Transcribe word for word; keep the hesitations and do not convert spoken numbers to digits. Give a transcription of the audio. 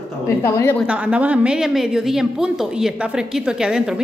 Está bonito porque andamos a media mediodía en punto y está fresquito aquí adentro.